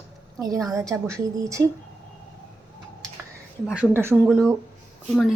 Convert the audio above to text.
এই জন্য আদা চা বসিয়ে দিয়েছি। বাসন টাসনগুলো মানে।